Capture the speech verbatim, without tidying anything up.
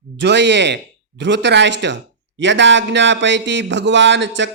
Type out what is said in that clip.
જોઈએ. ધૃતરાષ્ટ્ર: યદાજ્ઞાપયતિ ભગવાન.